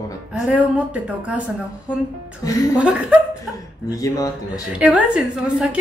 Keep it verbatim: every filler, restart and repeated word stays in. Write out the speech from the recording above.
あれを持ってたお母さんが本当に怖かった。逃げ回ってましたよ。え、マジでその先。